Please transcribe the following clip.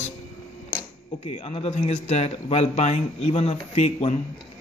Okay, another thing is that while buying even a fake one,